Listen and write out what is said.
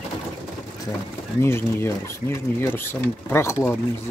Так, нижний ярус. Нижний ярус самый прохладный.